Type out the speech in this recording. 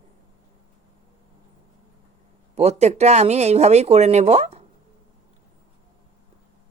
প্রত্যেকটা আমি এইভাবেই করে নেব।